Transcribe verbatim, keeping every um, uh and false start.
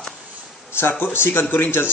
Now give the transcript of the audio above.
Sa Second Corinthians.